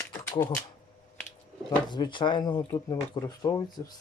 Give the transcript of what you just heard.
Такого надзвичайного тут не використовується.